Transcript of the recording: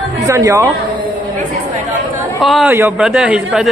This one your? This is my daughter. Oh, your brother, his brother.